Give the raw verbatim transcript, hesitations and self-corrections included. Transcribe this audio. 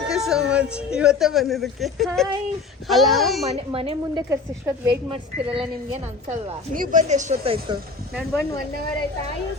You so much ಇವತ್ತೇ ಬಂದಿದ್ದಕ್ಕೆ. Hi. ಅಲ್ಲ, ಮನೆ ಮನೆ ಮುಂದೆ ಕರ್ಸಿ ಇಷ್ಟೊತ್ತು ವೇಟ್ ಮಾಡಿಸ್ತಿರಲ್ಲ, ನಿಮ್ಗೇನು ಅನ್ಸಲ್ವಾ? ನೀವು ಬಂದು ಎಷ್ಟೊತ್ತಾಯ್ತು? ನಾನು ಬಂದು ಒನ್ ಅವರ್ ಆಯ್ತಾ.